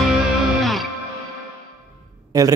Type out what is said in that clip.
El